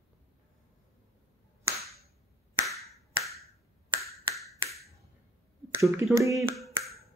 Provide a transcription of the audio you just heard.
चुटकी थोड़ी।